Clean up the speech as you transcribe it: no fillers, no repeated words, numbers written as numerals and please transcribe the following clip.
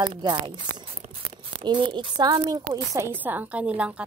Guys, ini-examine ko isa-isa ang kanilang.